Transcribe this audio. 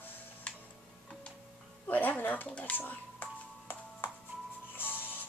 Wait, I have an apple, that's why.